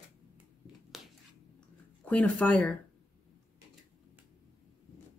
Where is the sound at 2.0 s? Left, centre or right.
Centre.